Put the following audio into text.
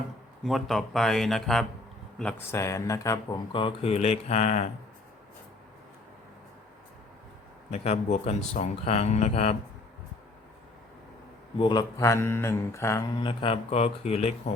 งวดต่อไปนะครับ หลักแสนนะครับผมก็คือเลข5นะครับบวกกัน2ครั้งนะครับ บวกหลักพัน1ครั้งนะครับ ก็คือเลข